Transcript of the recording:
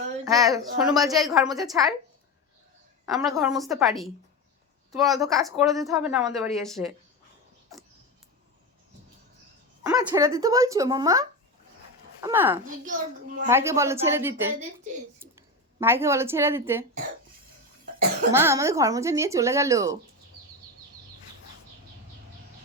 হ্যাঁ, সোনু বলছে এই ঘর মোছা ছাড়, আমরা ঘর মুছতে পারি, তোমার অত কাজ করে দিতে হবে না আমাদের বাড়ি এসে। আমার ছেড়ে দিতে বলছো মামা? আমা ভাইকে বলো ছেড়ে দিতে, ভাইকে বলো ছেড়ে দিতে। মা আমাদের ঘর মোছা নিয়ে চলে গেল।